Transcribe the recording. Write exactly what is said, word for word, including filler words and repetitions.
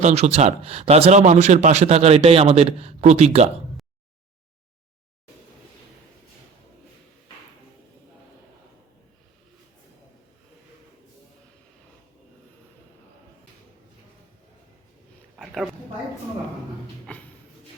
শতাংশ ছাড়। তাছাড়াও মানুষের পাশে থাকার এটাই আমাদের প্রতিজ্ঞা। আর কারো। বাইক কোনো ব্যাপার না।